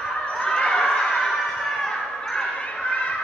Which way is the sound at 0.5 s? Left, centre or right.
Centre.